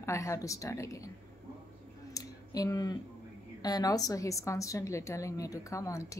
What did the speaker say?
I have to start again. And also he's constantly telling me to come on.